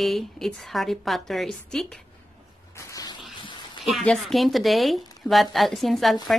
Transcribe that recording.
It's Harry Potter stick. It just came today, but since Alper